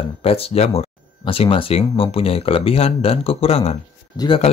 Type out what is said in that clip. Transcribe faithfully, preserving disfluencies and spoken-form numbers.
Dan patch jamur. Masing-masing mempunyai kelebihan dan kekurangan. Jika kalian